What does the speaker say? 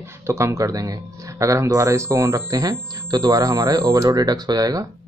तो कम कर देंगे। अगर हम दोबारा इसको ऑन रखते हैं तो दोबारा हमारा ओवरलोड रिडक्स हो जाएगा।